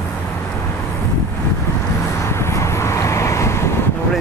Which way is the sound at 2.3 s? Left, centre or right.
Left.